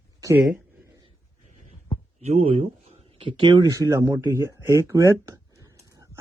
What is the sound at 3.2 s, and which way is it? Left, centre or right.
Speech, right.